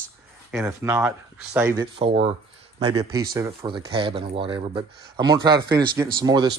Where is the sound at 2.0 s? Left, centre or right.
Right.